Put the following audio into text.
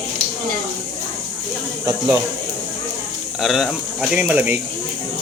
Ilan? Tatlo. Ate, may malamig?